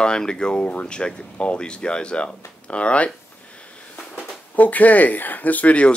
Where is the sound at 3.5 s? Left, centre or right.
Centre.